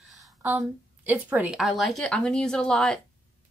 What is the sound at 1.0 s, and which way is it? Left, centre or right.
Speech, centre.